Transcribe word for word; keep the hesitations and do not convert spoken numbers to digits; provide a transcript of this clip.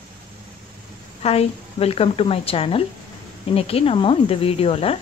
Hi, welcome to my channel. இன்றைக்கி நம்ம இந்த வீடியோவில்